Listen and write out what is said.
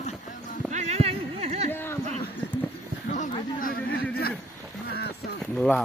ल।